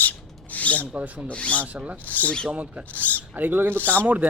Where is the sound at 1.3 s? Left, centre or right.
Left.